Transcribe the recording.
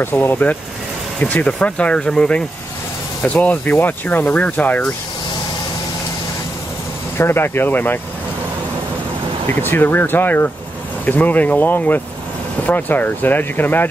A little bit. You can see the front tires are moving, as well as if you watch here on the rear tires. Turn it back the other way, Mike. You can see the rear tire is moving along with the front tires, and as you can imagine,